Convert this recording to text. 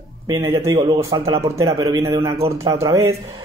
Viene, ya te digo, luego falta la portera, pero viene de una contra otra vez.